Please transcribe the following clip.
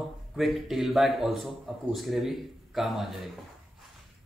Quick tail bag also, आपको उसके लिए भी काम आ जाएगी।